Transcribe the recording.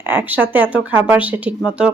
একসাথে এত খাবার সে ঠিকমতো।